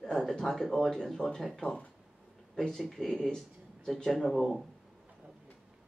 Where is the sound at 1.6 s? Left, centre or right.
Left.